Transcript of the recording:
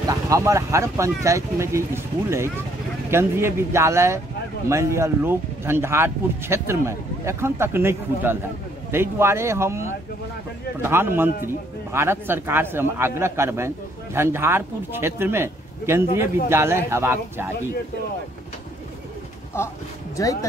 तऽ हमर हर पंचायतमे जे स्कूल अछि, केंद्रीय विद्यालय मानि लिअ लोक झंझारपुर क्षेत्रमे एखन तक नहि खुजल है। ताहि दुआरे हम प्रधानमंत्री भारत सरकार से हम आग्रह करबनि, झंझारपुर क्षेत्रमे केंद्रीय विद्यालय हेबाक चाही। जाहि।